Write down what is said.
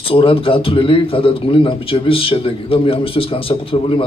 სწორად გათვლილი, გადადგმული ნაბიჯების შედეგი და მე ამისთვის განსაკუთრებული.